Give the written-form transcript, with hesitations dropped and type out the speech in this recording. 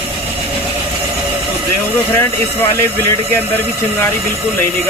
तो देखोगे फ्रेंड, इस वाले ब्लेड के अंदर भी चिंगारी बिल्कुल नहीं निकल।